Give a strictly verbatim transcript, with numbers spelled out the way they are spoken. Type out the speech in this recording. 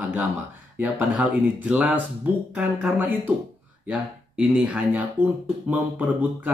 Agama. Ya, padahal ini jelas bukan karena itu. Ya, ini hanya untuk memperebutkan.